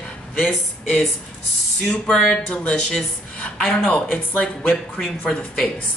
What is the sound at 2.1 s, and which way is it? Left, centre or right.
Speech, centre.